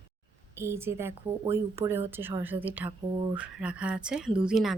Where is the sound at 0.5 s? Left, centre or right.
Centre.